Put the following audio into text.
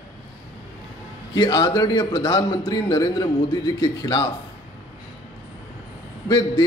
कि आदरणीय प्रधानमंत्री नरेंद्र मोदी जी के खिलाफ वे।